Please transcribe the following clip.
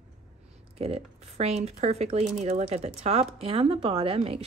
Get it framed perfectly. You need to look at the top and the bottom. Make